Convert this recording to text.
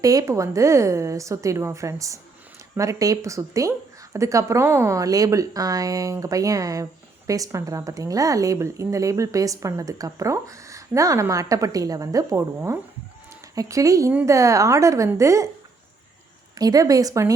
Tape வந்து சுற்றிடுவோம் friends. இந்த மாதிரி டேப்பு சுற்றி அதுக்கப்புறம் லேபிள் எங்கள் பையன் பேஸ்ட் பண்ணுறான் பார்த்தீங்களா லேபிள். இந்த லேபிள் பேஸ்ட் பண்ணதுக்கப்புறம் தான் நம்ம அட்டைப்பட்டியில் வந்து போடுவோம். ஆக்சுவலி இந்த ஆர்டர் வந்து இதை பேஸ் பண்ணி.